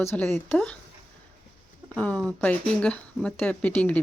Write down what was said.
ಹೊಲಿದಿತ್ತು, piping ಮತ್ತು fitting.